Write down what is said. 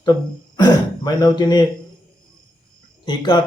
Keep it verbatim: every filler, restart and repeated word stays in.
तर मैनावतीने एका.